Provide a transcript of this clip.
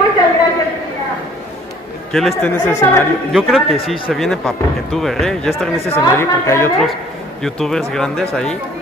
Que él esté en ese escenario. Yo creo que sí, se viene para Poketuber, ¿eh? Ya estar en ese escenario porque hay otros youtubers grandes ahí.